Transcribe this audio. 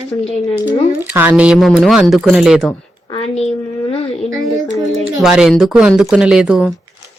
ఉండినను ఆ నియమమును అందుకొనలేదు. ఆ నియమమును అందుకొనలేదు. వారెందుకు అందుకొనలేదు?